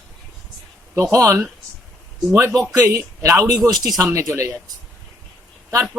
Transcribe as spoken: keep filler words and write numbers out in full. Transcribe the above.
তখন উভয় পক্ষেই রাউডি গোষ্ঠী সামনে চলে যাচ্ছে। তার।